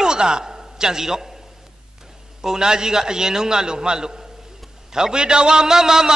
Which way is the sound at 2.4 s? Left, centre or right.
Right.